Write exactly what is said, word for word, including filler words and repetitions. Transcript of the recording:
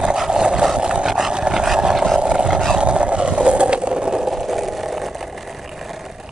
(no speech)